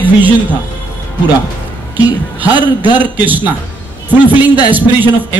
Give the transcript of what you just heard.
Vision था पूरा कि हर घर Krishna, fulfilling the aspiration of.